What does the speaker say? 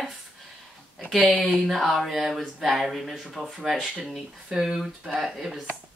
Again, Aria was very miserable throughout. She didn't eat the food, but it was